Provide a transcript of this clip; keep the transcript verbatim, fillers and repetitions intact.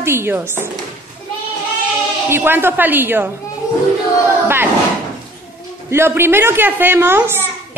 Platillos? ¿Y cuántos palillos? Uno. Vale. Lo primero que hacemos